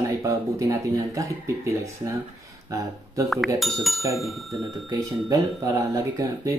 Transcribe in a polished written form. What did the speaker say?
Ipabuti natin yan kahit 50 likes lang. At don't forget to subscribe and hit the notification bell para lagi kang update.